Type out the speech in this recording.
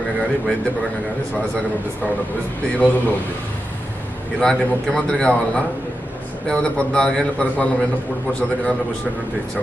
కానీ వైద్యపరంగా కానీ సహాయ సహకారాలు అందిస్తూ ఉన్న పరిస్థితి ఈ రోజుల్లో ఉంది. ఇలాంటి ముఖ్యమంత్రి కావాలన్నా, లేకపోతే 14 ఏళ్ళ పరిపాలన వెన్నుపోటు పొడిచి అధికారంలోకి వచ్చినటువంటి.